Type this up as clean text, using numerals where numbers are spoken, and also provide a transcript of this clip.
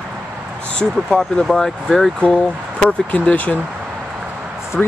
Super popular bike, very cool, perfect condition.